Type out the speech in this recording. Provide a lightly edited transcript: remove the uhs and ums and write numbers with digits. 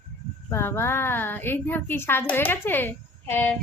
বাবা, এই না কি সাজ হয়ে গেছে? হ্যাঁ।